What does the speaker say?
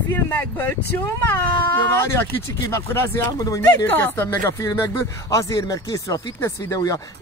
Filmekből, csuma! Jó, várjál, kicsikém, akkor azért elmondom, hogy miért érkeztem meg a filmekből. Azért, mert készül a fitness videója.